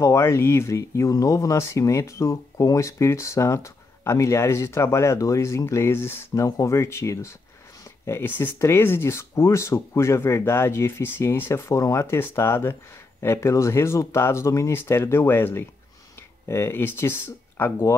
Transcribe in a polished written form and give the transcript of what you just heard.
Ao ar livre e o novo nascimento com o Espírito Santo a milhares de trabalhadores ingleses não convertidos. Esses 13 discursos, cuja verdade e eficiência foram atestadas pelos resultados do ministério de Wesley. Estes agora.